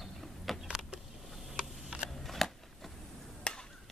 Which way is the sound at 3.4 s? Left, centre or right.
Centre.